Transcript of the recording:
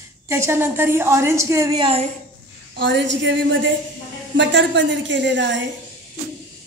त्याच्यानंतर ही orange gravy आहे. Orange ग्रेव्हीमध्ये मटर पनीर केलेलं आहे.